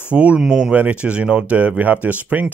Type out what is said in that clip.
Full moon when it is, you know, we have the spring.